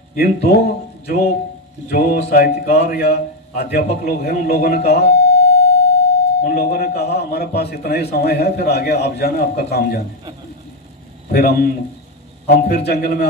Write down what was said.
इन दो जो साहित्यकार या अध्यापक लोग हैं, उन लोगों ने कहा हमारे पास इतना ही समय है, फिर आगे आप जाने, आपका काम जाने। फिर हम फिर जंगल में।